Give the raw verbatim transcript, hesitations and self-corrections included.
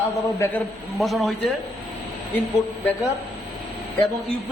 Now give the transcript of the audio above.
আলাদাভাবে ব্রেকার বসানো হয়েছে, ইনপুট ব্রেকার এবং ইউপি।